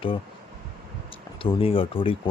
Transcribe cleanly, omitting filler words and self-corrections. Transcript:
तो थोड़ी गाठोड़ी।